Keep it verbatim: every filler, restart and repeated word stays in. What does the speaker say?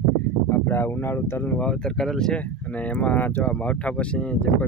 આપણે આ ઉનાળુ તલનું વાવેતર કરેલ છે અને એમાં જો આ માવઠા પછી જે કોઈ